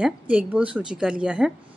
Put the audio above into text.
एक बोल सूजी का लिया है।